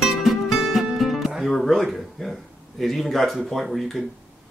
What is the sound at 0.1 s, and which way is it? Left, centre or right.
Music, centre.